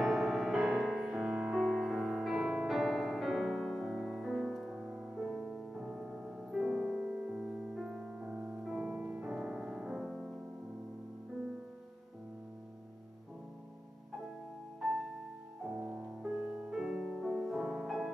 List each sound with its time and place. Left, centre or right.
0.0 s music: centre
15.7 s music: centre